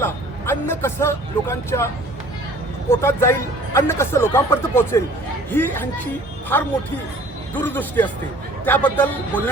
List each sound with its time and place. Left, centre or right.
0.0 s speech: centre
3.0 s speech: centre